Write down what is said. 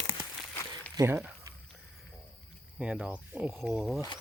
นี่ฮะ เนี่ยดอก โอ้โห